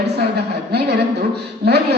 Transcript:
2015ರಂದು Modi.